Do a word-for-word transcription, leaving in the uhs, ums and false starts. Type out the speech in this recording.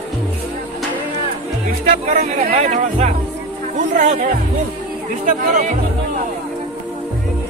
Disturb करो मेरे भाई, थोड़ा सा कूल रहो, थोड़ा कूल डिस्टर्ब करो।